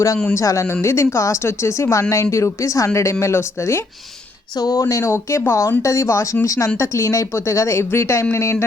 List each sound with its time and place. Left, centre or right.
0.3 s speech: left
4.5 s speech: left
5.8 s speech: left